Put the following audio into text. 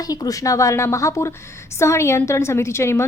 ही कृष्णा वारणा महापूर सहनियंत्रण समितीचे निमंत्रण.